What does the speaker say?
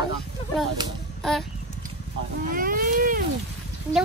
Nè.